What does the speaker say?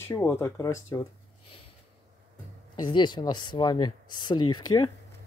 Чего так растет? Здесь у нас с вами сливки.